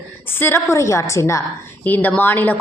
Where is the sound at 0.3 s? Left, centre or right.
Left.